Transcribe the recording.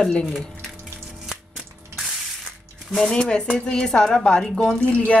कर लेंगे। मैंने वैसे तो ये सारा बारीक गोंद ही लिया।